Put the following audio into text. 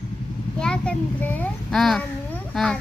ಯಾಕಂದ್ರೆ ನಾನು.